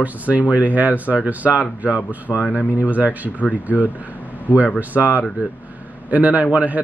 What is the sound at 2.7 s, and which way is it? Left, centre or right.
Speech, right.